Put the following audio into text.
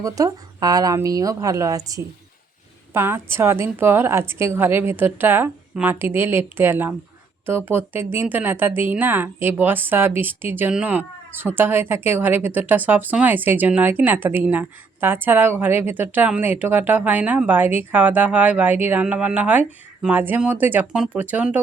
তো আর আমিও ভালো আছি। 5-6 দিন পর আজকে ঘরের ভেতরটা মাটি দিয়ে লেপতে এলাম। তো প্রত্যেক দিন তো নেতা দিই না, এই বর্ষা বৃষ্টির জন্য সোঁতা হয়ে থাকে ঘরের ভেতরটা সব সময়, সেই জন্য আর কি নেতা দিই না। তাছাড়াও ঘরের ভেতরটা আমাদের এঁটো কাটা হয় না, বাইরে খাওয়া দাওয়া হয়, বাইরে রান্নাবান্না হয়। মাঝে মধ্যে যখন প্রচণ্ড।